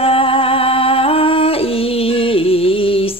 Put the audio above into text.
伊。